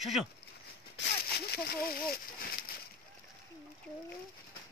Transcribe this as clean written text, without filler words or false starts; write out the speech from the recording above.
Shu.